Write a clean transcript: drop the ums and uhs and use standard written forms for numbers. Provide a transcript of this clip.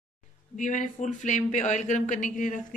अभी मैंने full flame पे ऑयल गर्म करने के लिए रख।